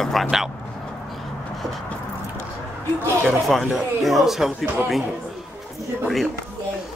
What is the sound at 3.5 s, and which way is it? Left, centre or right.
Speech, centre.